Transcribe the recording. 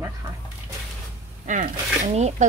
นะคะ อันนี้เติ